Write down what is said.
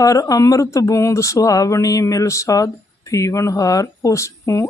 ہر امرت بوند سہاونی مل سادھو پیون ہار، اس نوں۔